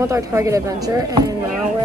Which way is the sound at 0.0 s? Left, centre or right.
Centre.